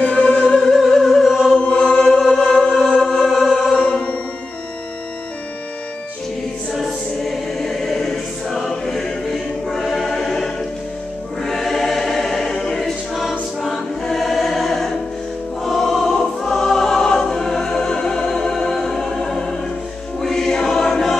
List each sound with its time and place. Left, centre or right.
0.0 s music: left
0.6 s music: centre
1.7 s choir: centre
2.0 s choir: centre
2.4 s music: centre
3.2 s music: centre
3.8 s music: left
6.7 s choir: centre